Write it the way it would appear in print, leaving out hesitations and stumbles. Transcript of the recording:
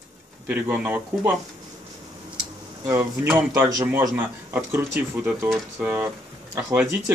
перегонного куба. В нем также можно, открутив вот этот вот охладитель,